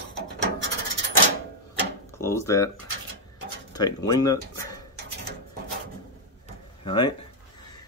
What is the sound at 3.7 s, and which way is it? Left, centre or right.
Speech, centre.